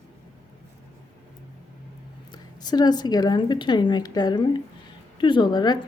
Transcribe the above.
Sırası gelen bütün ilmeklerimi düz olarak.